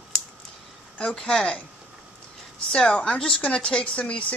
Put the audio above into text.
Okay, so I'm just going to take some E6.